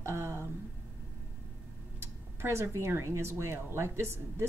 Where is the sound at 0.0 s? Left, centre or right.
Right.